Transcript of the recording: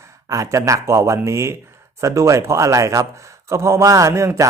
อาจจะหนักกว่าวันนี้ซะด้วยเพราะอะไรครับ ก็เพราะว่าเนื่องจาก